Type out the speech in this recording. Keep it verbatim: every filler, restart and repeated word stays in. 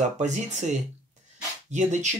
Позиции. Е дэ четыре.